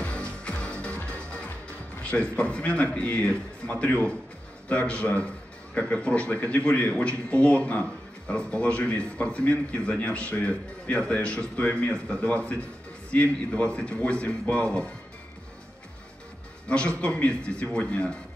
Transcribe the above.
Шесть спортсменок, и смотрю, так же, как и в прошлой категории, очень плотно расположились спортсменки, занявшие пятое и шестое место, 27 и 28 баллов. На шестом месте сегодня.